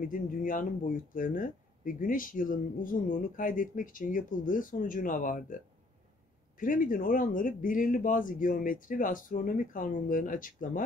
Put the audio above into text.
Dünyanın boyutlarını ve güneş yılının uzunluğunu kaydetmek için yapıldığı sonucuna vardı. Piramidin oranları belirli bazı geometri ve astronomi kanunlarını açıklamak.